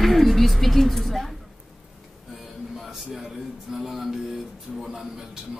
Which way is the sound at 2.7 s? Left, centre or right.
Centre.